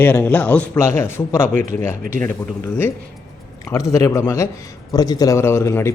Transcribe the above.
திரையரங்கில் ஹவுஸ்ஃபுல்லாக சூப்பராக போயிட்டுருங்க, வெற்றி நடை போட்டுக்கின்றது. அடுத்த திரைப்படமாக புரட்சித் தலைவர் அவர்கள்.